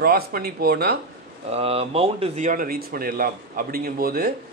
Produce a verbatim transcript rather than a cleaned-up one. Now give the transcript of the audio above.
Cross பண்ணி போனால் mount ஜியானை reach பண்ணிடலாம் அப்படிங்கும்போது.